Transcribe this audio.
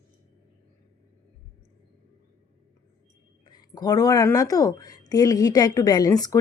ঘরোয়া রান্না তো, তেল ঘিটা একটু ব্যালেন্স।